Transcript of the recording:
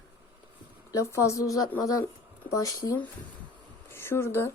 Lafı fazla uzatmadan başlayayım. Şurada.